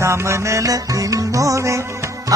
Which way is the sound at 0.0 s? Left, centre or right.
Right.